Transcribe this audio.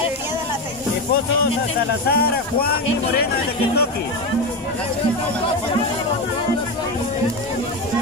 Esposos Salazar, Juan y Morena de Kentucky.